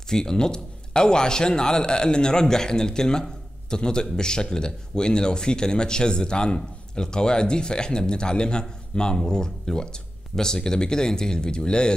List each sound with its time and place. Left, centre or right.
0.1 s speech: centre